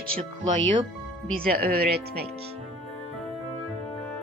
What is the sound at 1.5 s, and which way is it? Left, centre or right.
Speech, right.